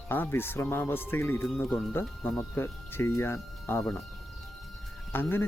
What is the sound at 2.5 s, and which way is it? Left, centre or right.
Speech, left.